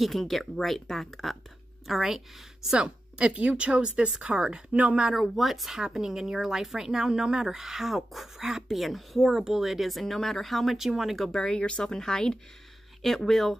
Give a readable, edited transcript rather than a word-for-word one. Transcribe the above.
He can get right back up. All right. So if you chose this card, no matter what's happening in your life right now, no matter how crappy and horrible it is, and no matter how much you want to go bury yourself and hide, it will